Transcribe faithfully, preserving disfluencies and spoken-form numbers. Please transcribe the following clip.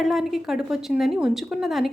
పెళ్ళానికి కడుపు వచ్చిందని ఉంచుకున్న దానికి.